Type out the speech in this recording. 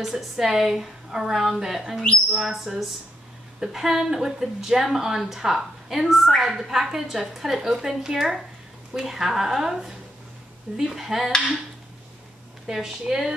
Does it say around it? I need my glasses. The pen with the gem on top. Inside the package, I've cut it open here. We have the pen. There she is.